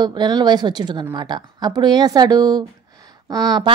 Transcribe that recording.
నెలల వయసు వచ్చి ఉంటుంది అనమాట. అప్పుడు ఏం చేస్తాడు?